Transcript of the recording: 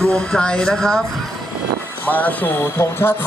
รวมใจนะครับ มาสู่ธงชาติ